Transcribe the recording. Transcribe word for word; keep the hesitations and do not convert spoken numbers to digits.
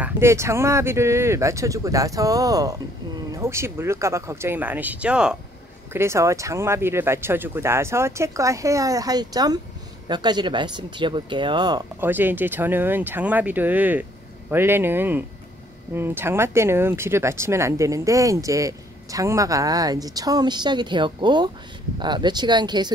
근데 장마비를 맞춰주고 나서 음, 혹시 물릴까봐 걱정이 많으시죠? 그래서 장마비를 맞춰주고 나서 체크해야 할 점 몇 가지를 말씀드려 볼게요. 어제 이제 저는 장마비를 원래는 음, 장마 때는 비를 맞추면 안 되는데 이제 장마가 이제 처음 시작이 되었고, 아, 며칠간 계속